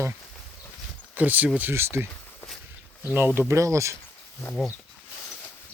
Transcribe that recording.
Красиво цвісти. Вона удобрялась. Вот.